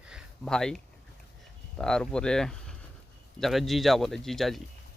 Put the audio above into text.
ভাই, তারপরে যাকে জিজা বলে, জিজাজি।